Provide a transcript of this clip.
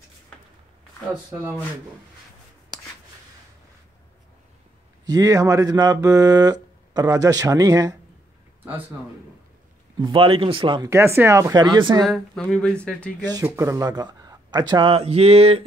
अस्सलाम वालेकुम। ये हमारे जनाब राजा शानी हैं। अस्सलाम वालेकुम। वालेकुम अस्सलाम। कैसे हैं आप, खैरियत से हैं? नमी भाई से ठीक है, शुक्र अल्लाह का। अच्छा, ये।